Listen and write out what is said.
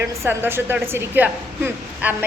സന്തോഷത്തോടെ ചിരിക്കുക. അമ്മ.